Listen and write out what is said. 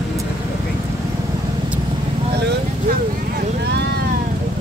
Hello.